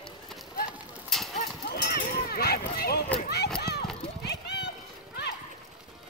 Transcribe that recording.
Drive it over it.